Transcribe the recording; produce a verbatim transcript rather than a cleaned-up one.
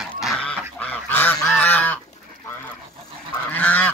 (no speech)